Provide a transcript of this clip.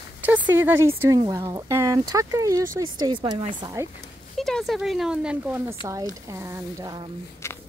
To see that he's doing well. And Tucker usually stays by my side. He does every now and then go on the side and